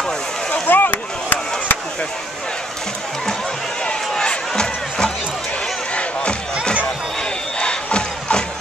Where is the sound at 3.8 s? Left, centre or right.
Centre.